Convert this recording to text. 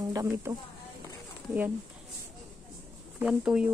Damit oh. Yan. Yan tuyo.